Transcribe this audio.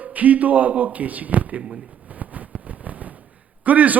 기도하고 계시기 때문에. 그래서